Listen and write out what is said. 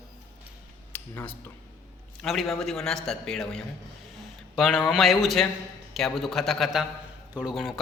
નાસ્તો. આપણી પાસે બધી નાસ્તા જ પડ્યા હોય હું. પણ આમાં એવું છે કે આ બધું ખાતા ખાતા થોડું ઘણું.